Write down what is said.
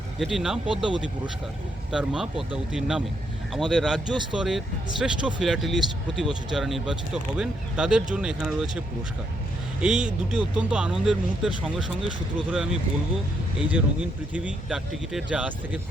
যেটির নাম পদ্মাবতী পুরস্কার, তার মা পদ্মাবতীর নামে। আমাদের রাজ্য স্তরের শ্রেষ্ঠ ফিলাটেলিস্ট প্রতি বছর যারা নির্বাচিত হবেন তাদের জন্য এখানে রয়েছে পুরস্কার। এই দুটি অত্যন্ত আনন্দের মুহূর্তের সঙ্গে সঙ্গে সূত্র ধরে আমি বলবো, এই যে রঙিন পৃথিবী ডাকটিকিটের যা আজ থেকে